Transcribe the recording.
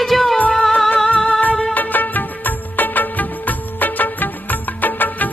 জোয়ার।